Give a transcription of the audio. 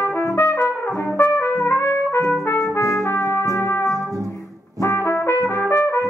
(no speech)